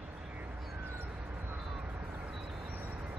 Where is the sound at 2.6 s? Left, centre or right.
Right.